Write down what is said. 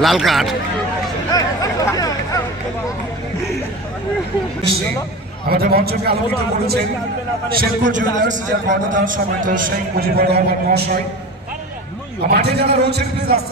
লাল card. আমাদের মঞ্চকে আলোকিত করেছেন শেখর জুয়েলার্স, যার কর্ণধার সম্মানিত শেখ মুজিবুর রহমান মহাশয়। মাঠে যারা রয়েছেন প্লিজ।